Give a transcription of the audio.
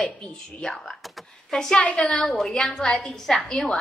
必须要啦。那下一个呢，我一样坐在地上，因为我。